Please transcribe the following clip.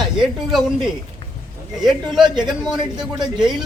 A2గా ఉండి A2లో జగన్మోహన్ రెడ్డితో కూడా జైలు.